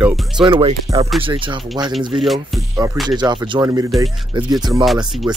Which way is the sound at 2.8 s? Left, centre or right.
Centre.